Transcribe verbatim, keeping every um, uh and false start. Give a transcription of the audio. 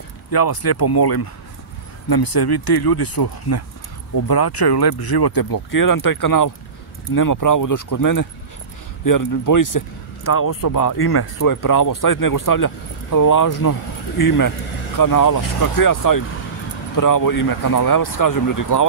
Ja vas lijepo molim da mi se vi, ti ljudi su ne obraćaju, lep život je blokiran taj kanal, nema pravo doći kod mene, jer boji se ta osoba ime svoje pravo staviti, nego stavlja lažno ime kanala. Kako ja stavim pravo ime kanala? Ja vas kažem, ljudi, glava.